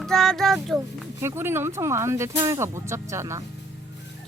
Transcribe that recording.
찾아줘. 개구리는 엄청 많은데 태영이가 못 잡잖아.